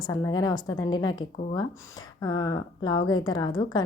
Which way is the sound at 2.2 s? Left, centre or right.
Centre.